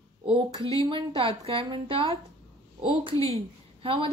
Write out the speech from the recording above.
ओखली म्हणतात. काय म्हणतात? ओखली. ह्यामध्ये.